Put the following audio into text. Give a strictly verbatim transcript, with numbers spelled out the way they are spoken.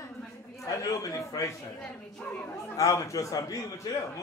Yaani leo umenifurahisha. Ah, umechelewa saa mbili, umechelewa.